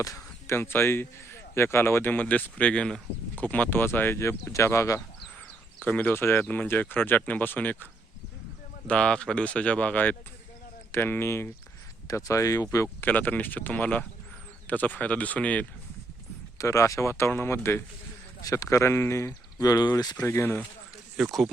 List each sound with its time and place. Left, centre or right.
0.0 s a sound: left
0.5 s a man's voice: left
5.8 s a man's voice: left
8.9 s a man's voice: centre; by 11.4 s left
12.0 s speech: left
13.0 s a man's voice: left
16.6 s speech: left
18.4 s speech: left
20.2 s speech: left
21.2 s speech: centre